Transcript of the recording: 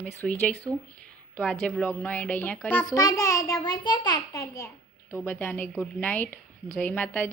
અમે સૂઈ જઈશું. તો આજે વ્લોગનો એન્ડ અહીંયા કરીશું. તો બધાને ગુડ નાઇટ, જય માતાજી.